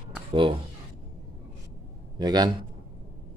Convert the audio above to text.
Tuh. Ya kan?